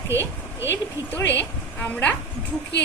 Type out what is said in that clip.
এর ভিতরে আমরা ঢুকিয়ে।